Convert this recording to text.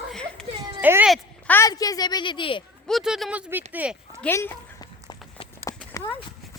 Evet, herkes ebeledi. Bu turumuz bitti. Gel. Lan.